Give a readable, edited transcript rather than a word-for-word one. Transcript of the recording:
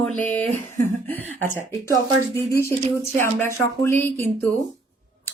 হলে আচ্ছা একটু অফার দিয়ে দিই, সেটি হচ্ছে আমরা সকলেই কিন্তু